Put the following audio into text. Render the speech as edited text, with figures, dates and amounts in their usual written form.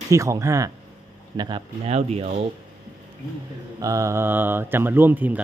ที่ของ5นะครับ แล้วเดี๋ยว จะมาร่วมทีมกับ